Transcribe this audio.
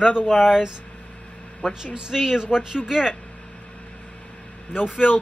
Otherwise, what you see is what you get. No filter.